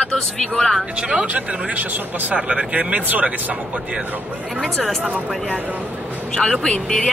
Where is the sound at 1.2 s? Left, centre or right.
Right.